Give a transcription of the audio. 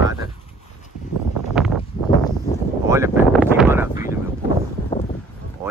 Olha que maravilha, meu povo.